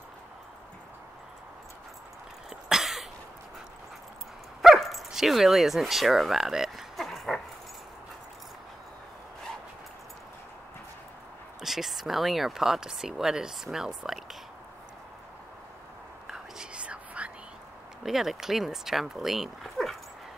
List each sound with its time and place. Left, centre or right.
2.5 s cough: centre
4.6 s dog: centre
11.6 s speech: centre
16.3 s whispering: centre
18.0 s speech: centre